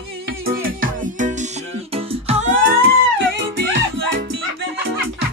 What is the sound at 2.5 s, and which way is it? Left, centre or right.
Music, right.